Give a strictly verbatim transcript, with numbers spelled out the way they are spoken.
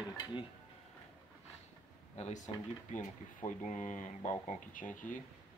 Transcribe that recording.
Aqui, elas são de pino, que foi de um balcão que tinha aqui.